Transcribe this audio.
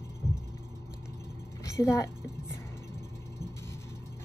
See that? It's